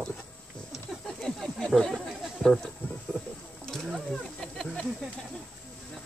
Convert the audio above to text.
Perfect. Perfect.